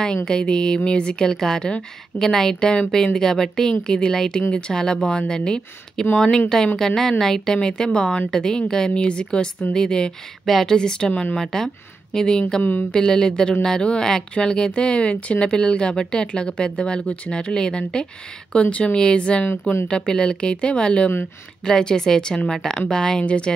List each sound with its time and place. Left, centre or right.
0.0 s speech: centre
10.8 s speech: centre